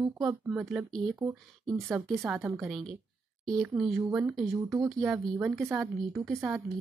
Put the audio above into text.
को अब मतलब ए को इन सब के साथ हम करेंगे। एक u1 u2 को किया v1 के साथ, v2 के साथ, वी।